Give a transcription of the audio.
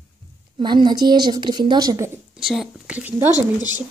Mam nadzieję, że w Gryffindorze będziesz się